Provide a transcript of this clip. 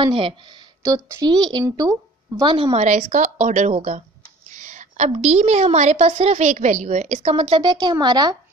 है, तो 3 इंटू 1 हमारा इसका ऑर्डर होगा। अब डी में हमारे पास सिर्फ एक वैल्यू है, इसका मतलब है कि हमारा